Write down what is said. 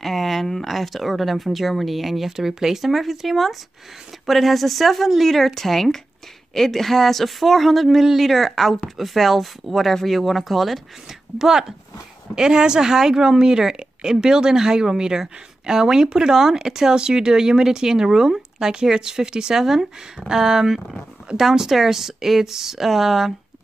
And I have to order them from Germany, and you have to replace them every 3 months. But it has a 7-liter tank. It has a 400 milliliter out valve, whatever you want to call it. But it has a hygrometer, a built-in hygrometer. When you put it on, it tells you the humidity in the room. Like here it's 57. Downstairs it's